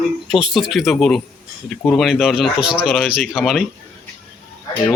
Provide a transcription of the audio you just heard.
প্রস্তুতকৃত গরু, এটি কুরবানি দেওয়ার জন্য প্রস্তুত করা হয়েছে এই খামারেই।